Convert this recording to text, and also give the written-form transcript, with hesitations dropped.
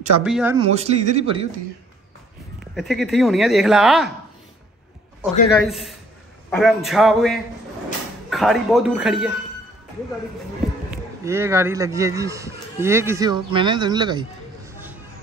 चाबी यार मोस्टली इधर ही पड़ी होती है, इत्थे कित्थे ही होनी है, देख ला। ओके गाइस, अब हम छा हुए हैं, गाड़ी बहुत दूर खड़ी है। ये गाड़ी लगी है जी, ये किसी और, मैंने तो नहीं लगाई।